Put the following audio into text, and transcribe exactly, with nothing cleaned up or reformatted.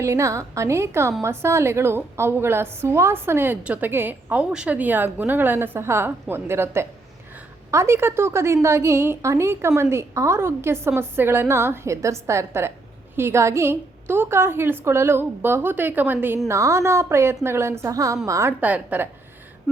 ಅಲ್ಲಿನ ಅನೇಕ ಮಸಾಲೆಗಳು ಅವುಗಳ ಸುವಾಸನೆಯ ಜೊತೆಗೆ ಔಷಧಿಯ ಗುಣಗಳನ್ನು ಸಹ ಹೊಂದಿರುತ್ತೆ. ಅಧಿಕ ತೂಕದಿಂದಾಗಿ ಅನೇಕ ಮಂದಿ ಆರೋಗ್ಯ ಸಮಸ್ಯೆಗಳನ್ನು ಎದುರಿಸ್ತಾ ಇರ್ತಾರೆ. ಹೀಗಾಗಿ ತೂಕ ಇಳಿಸ್ಕೊಳ್ಳಲು ಬಹುತೇಕ ಮಂದಿ ನಾನಾ ಪ್ರಯತ್ನಗಳನ್ನು ಸಹ ಮಾಡ್ತಾ ಇರ್ತಾರೆ.